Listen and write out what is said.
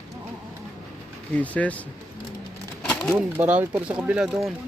Kisses. Doon, marami pa rin sa kabila doon.